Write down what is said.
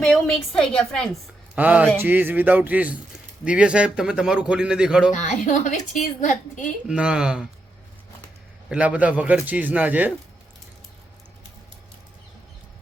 બેઉ મિક્સ થઈ ગયા ફ્રેન્ડ્સ. હા, cheese, without cheese. દિવ્ય સાહેબ, તમે તમારું ખોલીને દેખાડો. ના, એમાં બી ચીઝ નથી. ના, એટલે આ બધા વગર ચીઝના છે.